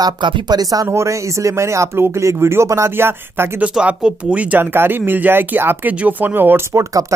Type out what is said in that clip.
आप काफी परेशान हो रहे हैं, इसलिए मैंने आप लोगों के लिए एक वीडियो बना दिया ताकि दोस्तों आपको पूरी जानकारी मिल जाए कि आपके जियो फोन में हॉटस्पॉट कब तक।